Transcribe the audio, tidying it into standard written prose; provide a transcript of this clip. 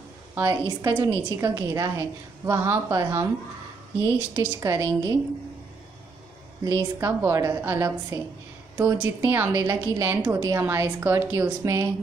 और इसका जो नीचे का घेरा है वहाँ पर हम ये स्टिच करेंगे लेस का बॉर्डर अलग से। तो जितनी अम्ब्रेला की लेंथ होती है हमारे स्कर्ट की, उसमें।